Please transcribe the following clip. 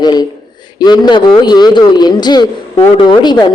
என்னவோ ஏதோ என்று ஓடோடி.